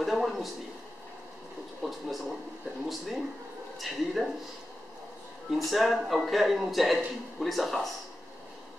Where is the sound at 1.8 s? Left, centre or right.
Centre.